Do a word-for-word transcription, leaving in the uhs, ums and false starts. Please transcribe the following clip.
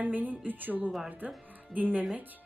Öğrenmenin üç yolu vardı. Dinlemek,